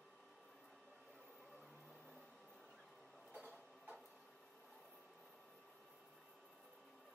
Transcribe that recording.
(no speech)